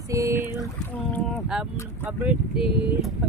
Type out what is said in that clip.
Si pa-birthday.